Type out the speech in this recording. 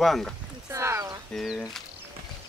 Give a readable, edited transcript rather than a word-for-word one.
Banga. Sawa.